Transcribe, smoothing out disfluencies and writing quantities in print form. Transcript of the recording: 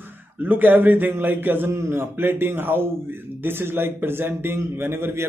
look everything like as in plating, how this is like presenting whenever we